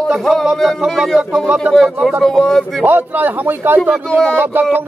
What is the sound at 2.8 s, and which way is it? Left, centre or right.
A man's voice, right.